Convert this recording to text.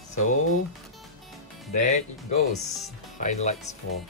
So there it goes. Highlights for